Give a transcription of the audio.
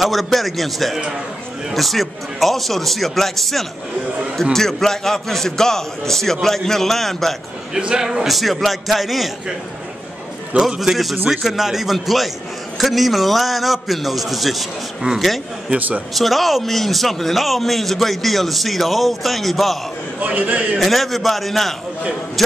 I would have bet against that. Also to see a black center, to see a black offensive guard, to see a black middle linebacker, to see a black tight end. Those positions we could not even play, couldn't even line up in those positions, okay? Yes, sir. So it all means something. It all means a great deal to see the whole thing evolve. And everybody now.